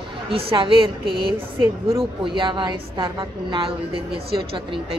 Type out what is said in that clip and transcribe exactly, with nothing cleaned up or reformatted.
Y saber que ese grupo ya va a estar vacunado, el de dieciocho a treinta y